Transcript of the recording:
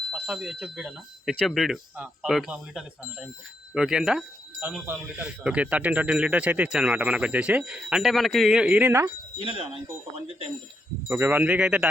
First of HF breed అన్న. HF breed. 13 13 లీటర్లు ఇస్తాను టైంకు. ఓకే, ఎంత? 13 13 లీటర్లు ఇస్తాను. ఓకే, 13 13 లీటర్స్ అయితే ఇచ్చాను అనమాట మనకు వచ్చేసి. అంటే మనకి ఈనిందా? ఈయనలే అన్న, ఇంకొక one week time ఉంటుంది. Okay, one week అయితే.